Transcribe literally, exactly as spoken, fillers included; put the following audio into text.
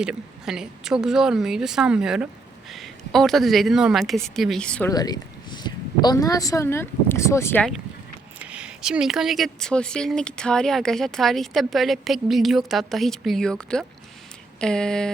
Hani çok zor muydu sanmıyorum. Orta düzeyde normal klasik dil bilgisi sorularıydı. Ondan sonra sosyal. Şimdi ilk önceki sosyalindeki tarih arkadaşlar. Tarihte böyle pek bilgi yoktu. Hatta hiç bilgi yoktu. Ee,